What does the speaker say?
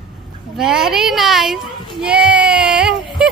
Very nice. ये।